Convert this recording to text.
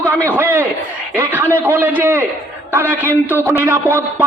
আমি হয়ে এখানে কলেজে তারা কিন্তু নিরাপদ।